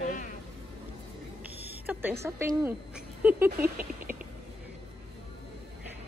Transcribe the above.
Có tiền shopping.